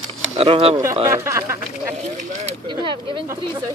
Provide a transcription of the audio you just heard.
I don't have a 5. You have given 3, so.